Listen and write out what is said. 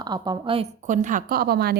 เอาประเอ้ยคนถักก็เอาประมาณ